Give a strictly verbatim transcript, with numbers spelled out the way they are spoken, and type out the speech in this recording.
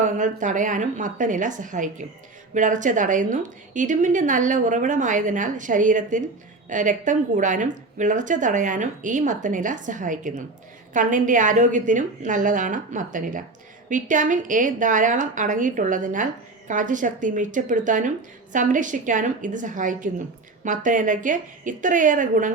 രോഗങ്ങൾ തടയാനും മത്തനില സഹായിക്കും. വിളർച്ച തടയുന്നു. ഇരുമ്പിൻ്റെ നല്ല ഉറവിടമായതിനാൽ ശരീരത്തിൽ രക്തം കൂടാനും വിളർച്ച തടയാനും ഈ മത്തനില സഹായിക്കുന്നു. കണ്ണിൻ്റെ ആരോഗ്യത്തിനും നല്ലതാണ് മത്തനില. വിറ്റാമിൻ എ ധാരാളം അടങ്ങിയിട്ടുള്ളതിനാൽ കാഴ്ചശക്തി മെച്ചപ്പെടുത്താനും സംരക്ഷിക്കാനും ഇത് സഹായിക്കുന്നു. മത്തനിലയ്ക്ക് ഇത്രയേറെ ഗുണങ്ങൾ.